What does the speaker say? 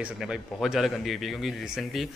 देख सकते हैं भाई बहुत ज़्यादा गंदी हुई है, क्योंकि रिसेंटली।